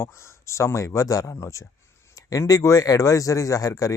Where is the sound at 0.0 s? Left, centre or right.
Left.